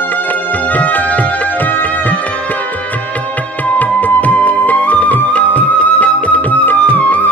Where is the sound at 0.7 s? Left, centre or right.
Left.